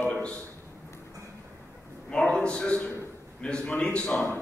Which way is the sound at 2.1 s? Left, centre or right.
Centre.